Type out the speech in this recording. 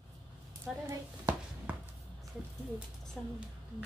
Para, Ay. Buksan mo.